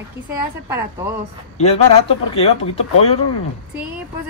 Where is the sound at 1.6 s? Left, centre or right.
Left.